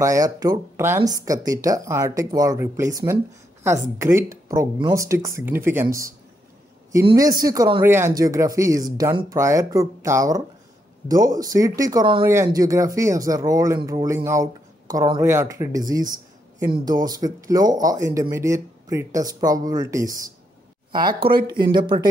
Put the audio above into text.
Prior to transcatheter aortic valve replacement has great prognostic significance. Invasive coronary angiography is done prior to TAVR, though CT coronary angiography has a role in ruling out coronary artery disease in those with low or intermediate pretest probabilities. Accurate interpretation